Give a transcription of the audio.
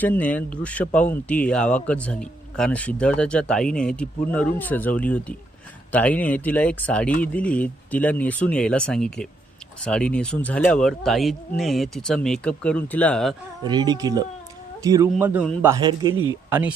ने दृश्य पाहून ती अवाकच झाली, कारण सिद्धार्थाच्या ताईने ती पूर्ण रूम सजवली होती. ताईने तिला एक साडी दिली, तिला नेसून यायला सांगितले. साडी नेसून झाल्यावर ताईने तिचा मेकअप करून तिला रेडी केलं. ती रूममधून बाहेर गेली आणि.